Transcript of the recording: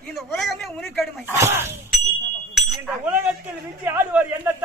இந்த உலகமே உனக்கு அடிமை. இந்த உலகத்தில் மிஞ்சி ஆடுவார் என்ன?